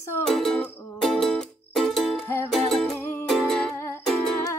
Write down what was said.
Sou, revela quem é.